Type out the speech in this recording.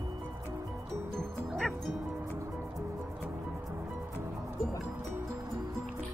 (no speech)